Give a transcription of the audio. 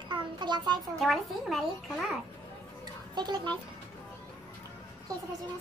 For the outside, so they want to see you, Maddie. Come on. So it can look nice. Okay, so first you're gonna